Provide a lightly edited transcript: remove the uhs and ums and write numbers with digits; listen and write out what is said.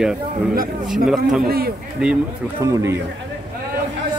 ملقم في القموليه.